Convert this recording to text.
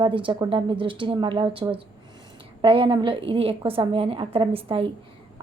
ఆస్వాదించకుండా మీ దృష్టిని మరల్చవచ్చు. ప్రయాణంలో ఇది ఎక్కువ సమయాన్ని ఆక్రమిస్తాయి.